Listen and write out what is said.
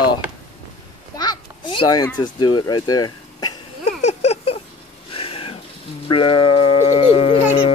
Scientists do it right there. Yeah. Blah.